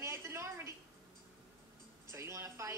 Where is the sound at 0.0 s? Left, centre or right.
Right.